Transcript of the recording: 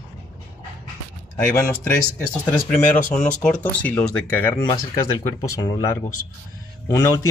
Ahí van los tres. Estos tres primeros son los cortos y los de que agarran más cerca del cuerpo son los largos. Una última.